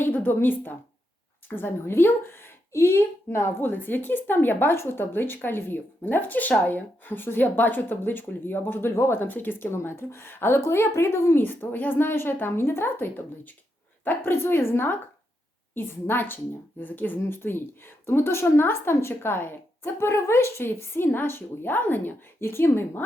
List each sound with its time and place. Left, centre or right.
0.2 s a woman's voice: left
3.6 s speech: left
8.9 s speech: left
10.6 s speech: left
11.4 s speech: left